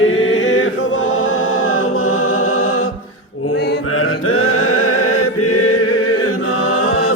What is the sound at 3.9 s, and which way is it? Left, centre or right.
Mantra, left.